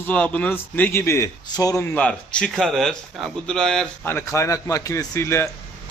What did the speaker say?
Buzdolabınız ne gibi sorunlar çıkarır? Yani bu dryer hani kaynak makinesiyle